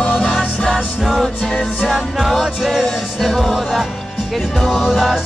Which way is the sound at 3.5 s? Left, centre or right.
Centre.